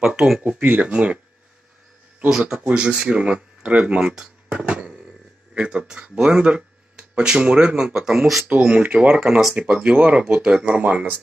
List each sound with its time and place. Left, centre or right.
0.0 s speech: centre
0.4 s speech: right
2.2 s speech: centre